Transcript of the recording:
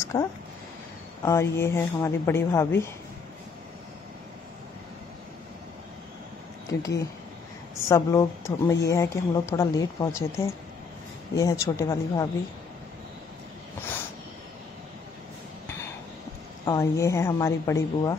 का। और ये है हमारी बड़ी भाभी, क्योंकि सब लोग ये है कि हम लोग थोड़ा लेट पहुँचे थे। ये है छोटे वाली भाभी और ये है हमारी बड़ी बुआ।